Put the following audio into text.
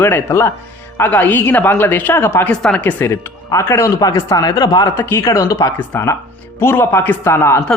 ಆಯ್ತಲ್ಲ, ಆಗ ಈಗಿನ ಬಾಂಗ್ಲಾದೇಶ ಆಗ ಪಾಕಿಸ್ತಾನಕ್ಕೆ ಸೇರಿತ್ತು. ಆ ಕಡೆ ಒಂದು ಪಾಕಿಸ್ತಾನ ಇದ್ರೆ ಭಾರತಕ್ಕೆ ಈ ಕಡೆ ಒಂದು ಪಾಕಿಸ್ತಾನ, ಪೂರ್ವ ಪಾಕಿಸ್ತಾನ ಅಂತ.